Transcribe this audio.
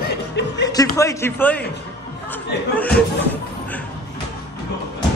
Keep playing, keep playing.